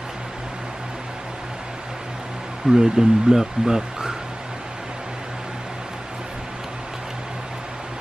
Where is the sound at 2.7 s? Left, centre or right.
Right.